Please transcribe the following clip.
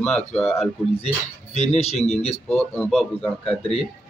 Alcoolisés, venez chez Ngenge Sport, on va vous encadrer.